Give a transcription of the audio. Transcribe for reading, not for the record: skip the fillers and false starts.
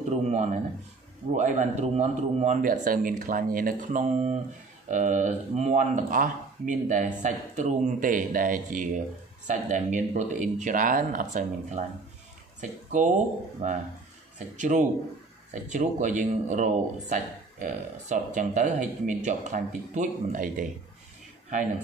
ទ្រូងមាន់ណាព្រោះអីបានទ្រូងមាន់ទ្រូងមាន់វាអត់សូវមានខ្លាញ់ទេនៅក្នុងមាន់ទាំងអស់មានតែសាច់ទ្រូងទេដែលជាសាច់ដែលមានប្រូតេអ៊ីនច្រើនអត់សូវមានខ្លាញ់សាច់គោបាទសាច់ជ្រូកសាច់ជ្រូកក៏យើងរកសាច់សុទ្ធចឹងទៅហើយមានជាប់ខ្លាញ់តិចតួចមិនអីទេហើយនឹង។